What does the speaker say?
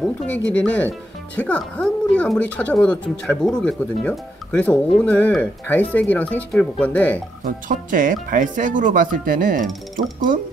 몸통의 길이는 제가 아무리 아무리 찾아봐도 좀 잘 모르겠거든요. 그래서 오늘 발색이랑 생식기를 볼 건데, 우선 첫째, 발색으로 봤을 때는 조금